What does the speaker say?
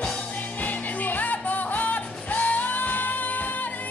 You have my heart.